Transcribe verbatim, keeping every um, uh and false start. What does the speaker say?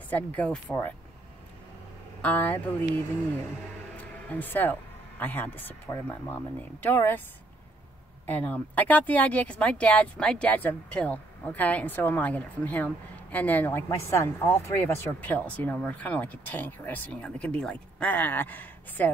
Said, go for it. I believe in you. And so I had the support of my mama named Doris. And um, I got the idea because my dad's, my dad's a pill, okay? And so am I. I get it from him. And then, like, my son, all three of us are pills. You know, we're kind of like cantankerous, you know, we can be like, ah. So.